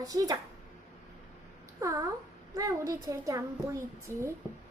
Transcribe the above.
시작! 아, 왜 우리 잭이 안 보이지?